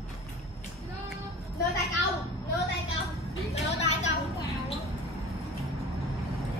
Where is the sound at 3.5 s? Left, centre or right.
Left.